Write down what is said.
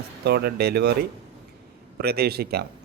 മാസത്തോടെ ഡെലിവറി പ്രതീക്ഷിക്കാം.